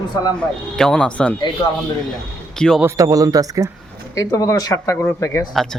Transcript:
সালাম ভাই। কেমন আছেন? এই তো আলহামদুলিল্লাহ। কি অবস্থা বলুন তো আজকে? এই তো প্রথমে 60টা গরুর প্যাকেজ। আচ্ছা।